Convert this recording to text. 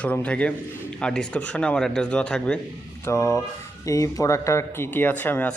Showroom থেকে। আর ডিসক্রিপশনে আমার অ্যাড্রেস দেওয়া থাকবে। তো এই প্রোডাক্টটার কী কী আছে আমি আজকে।